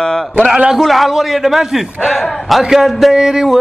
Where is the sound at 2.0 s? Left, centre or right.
Centre.